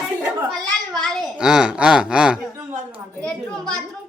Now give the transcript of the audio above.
పల్లాలు వాళ్ళే. ఆ, ఆ, ఆ. Latrine bathroom.